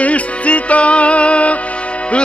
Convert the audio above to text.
स्थिता।